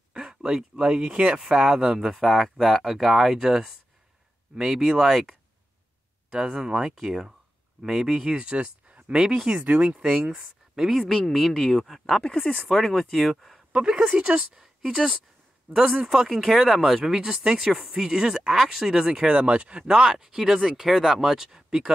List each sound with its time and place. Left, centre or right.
0.1 s speech: centre
6.3 s speech: centre
9.1 s speech: centre
9.5 s speech: centre
12.2 s speech: centre
12.6 s speech: centre
13.7 s speech: centre